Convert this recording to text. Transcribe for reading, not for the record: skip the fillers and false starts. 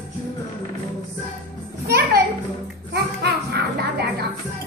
Seven.